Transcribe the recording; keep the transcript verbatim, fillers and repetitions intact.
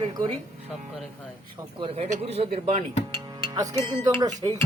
করি সব করে খায়। সব করে খায়। এটা গুরুচাঁদের বাণী। আজকের কিন্তু আমরা সেই।